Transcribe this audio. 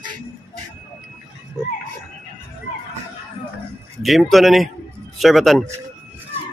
Game 2 na ni Sir Batan.